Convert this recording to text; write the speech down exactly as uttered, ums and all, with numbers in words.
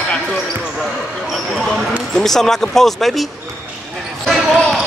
Give me something I can post, baby.